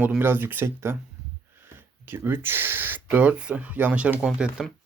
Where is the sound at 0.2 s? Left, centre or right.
Right.